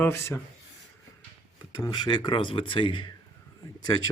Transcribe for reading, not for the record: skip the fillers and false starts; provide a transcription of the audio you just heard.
Тому що якраз ця